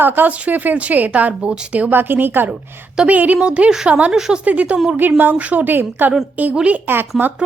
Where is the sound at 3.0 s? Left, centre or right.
Right.